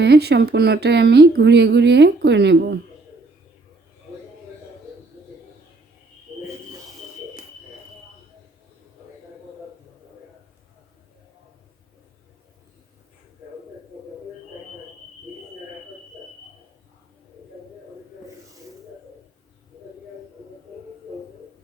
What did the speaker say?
সম্পূর্ণটাই আমি ঘুরিয়ে ঘুরিয়ে করে নেব।